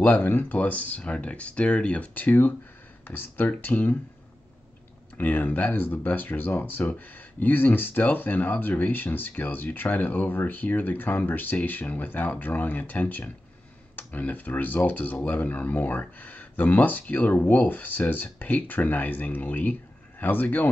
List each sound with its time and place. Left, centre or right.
0.0 s speech: left
5.1 s speech: left